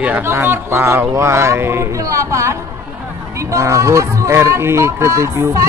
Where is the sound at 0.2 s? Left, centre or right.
Right.